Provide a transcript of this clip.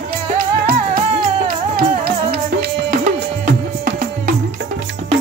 (no speech)